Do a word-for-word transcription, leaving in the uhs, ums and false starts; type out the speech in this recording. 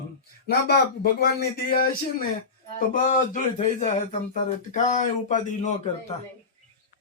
ના બાપ, ભગવાનની દયા હશે ને તો બધું થઈ જાય. તમ તારે કાંઈ ઉપાધિ ન કરતા. નહીં.